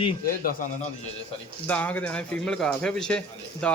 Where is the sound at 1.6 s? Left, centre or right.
Centre.